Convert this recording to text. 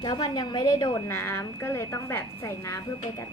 แล้วมันยังไม่ได้โดนน้ำก็เลยต้องแบบใส่น้ำเพื่อไปกัน